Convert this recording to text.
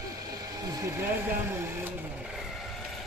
उसके पैर जाम हो गए।